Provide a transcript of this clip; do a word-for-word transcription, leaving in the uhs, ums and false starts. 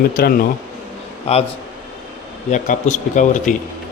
मित्रांनो, आज या कापूस पिकावरती.